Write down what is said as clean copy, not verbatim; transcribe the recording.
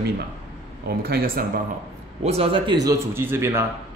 密码。我们看一下上方哈，我只要在电子的主机这边呢。